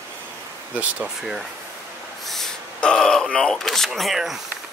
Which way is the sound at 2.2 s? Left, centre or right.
Centre.